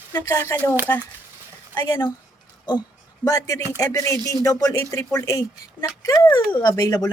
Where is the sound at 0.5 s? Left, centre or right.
Left.